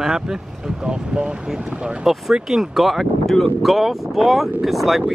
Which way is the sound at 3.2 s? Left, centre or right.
Centre.